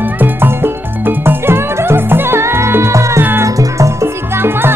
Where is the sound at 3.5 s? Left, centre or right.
Right.